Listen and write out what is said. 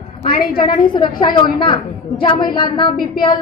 आणि जननी सुरक्षा योजना, ज्या महिलांना BPL.